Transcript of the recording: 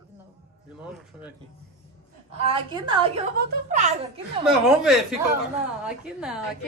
De novo. De novo, deixa eu ver aqui. Aqui não, aqui eu volto fraco, aqui não. Não, vamos ver, fica. Não, não, aqui não, aqui.